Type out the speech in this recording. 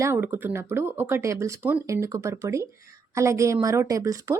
ఇలా ఉడుకుతున్నప్పుడు 1 table spoon ఎండు కొబ్బరి పొడి, అలాగే మరో టేబుల్ స్పూన్.